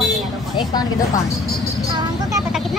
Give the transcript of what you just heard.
1 pound के 2 pound. हमको क्या पता कितना।